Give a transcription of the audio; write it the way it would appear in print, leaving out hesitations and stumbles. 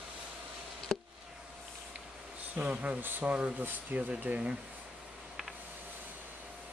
So I had to solder this the other day.